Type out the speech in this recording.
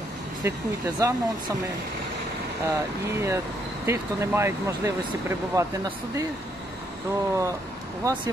Слідкуйте за анонсами. І ті, хто не мають можливості прибувати на суди, то у вас є